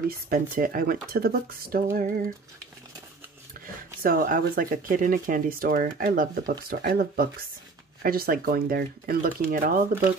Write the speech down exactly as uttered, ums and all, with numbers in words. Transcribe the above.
Spent it. I went to the bookstore. So I was like a kid in a candy store. I love the bookstore. I love books. I just like going there and looking at all the books.